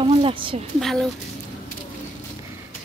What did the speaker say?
কেমন লাগছে? ভালো।